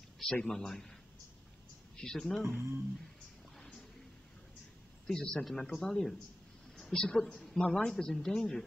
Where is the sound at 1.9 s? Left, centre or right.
Centre.